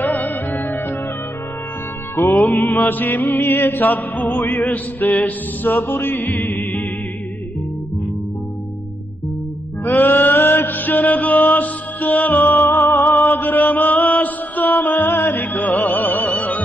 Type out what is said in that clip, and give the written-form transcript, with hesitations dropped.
Comme si 'mmiezo a vuje stesse pur'io. E ce ne costa lacreme st'America.